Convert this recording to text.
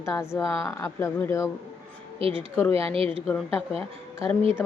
आज आपला video edit करूया आणि एडिट करून टाकूया, कारण मी इथं.